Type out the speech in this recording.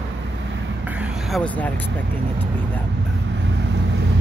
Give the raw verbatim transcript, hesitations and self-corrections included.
I was not expecting it to be that bad.